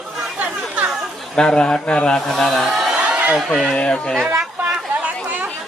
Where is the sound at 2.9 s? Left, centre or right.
Right.